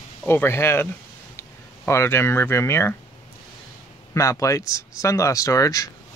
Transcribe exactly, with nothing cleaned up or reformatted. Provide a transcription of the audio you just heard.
Overhead, auto dim rearview mirror, map lights, sunglass storage.